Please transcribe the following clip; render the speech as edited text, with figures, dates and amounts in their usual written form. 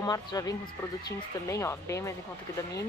Walmart já vem com os produtinhos também, ó, bem mais em conta que o da Mini.